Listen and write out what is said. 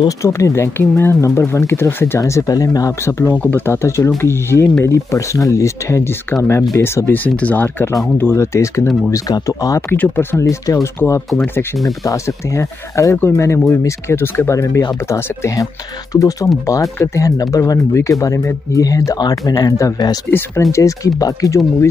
दोस्तों, अपनी रैंकिंग में नंबर 1 की तरफ से जाने से पहले मैं आप सब लोगों को बताता चलूँ कि ये मेरी पर्सनल लिस्ट है जिसका मैं बेसब्री से इंतज़ार कर रहा हूँ 2023 के अंदर मूवीज़ का। तो आपकी जो पर्सनल लिस्ट है उसको आप कमेंट सेक्शन में बता सकते हैं। अगर कोई मैंने मूवी मिस किया तो उसके बारे में भी आप बता सकते हैं। तो दोस्तों, हम बात करते हैं नंबर 1 मूवी के बारे में। ये है the Ant Man and the Wasp. इस फ्रेंचाइज की बाकी जो मूवीज़